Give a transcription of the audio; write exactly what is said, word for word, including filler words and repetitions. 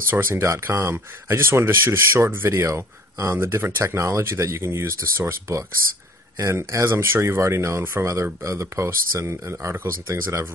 Sourcing dot com. I just wanted to shoot a short video on the different technology that you can use to source books. And as I'm sure you've already known from other, other posts and, and articles and things that I've